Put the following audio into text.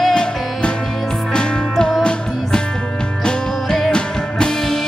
Ed istinto distruttore.